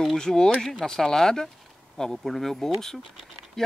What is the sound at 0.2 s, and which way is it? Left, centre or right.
Speech, centre.